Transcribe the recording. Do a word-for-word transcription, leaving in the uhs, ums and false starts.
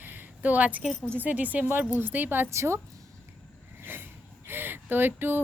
তো আজকের পঁচিশে ডিসেম্বর, বুঝতেই পারছো। তো একটু।